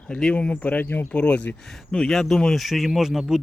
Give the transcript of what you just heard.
лівому передньому порозі. Ну, я думаю, що її можна буде.